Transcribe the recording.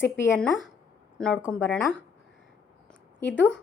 ರೆಸಿಪಿಯನ್ನು ನೋಡ್ಕೊಂಬರೋಣ. ಇದು.